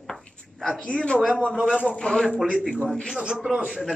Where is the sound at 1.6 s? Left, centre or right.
Centre.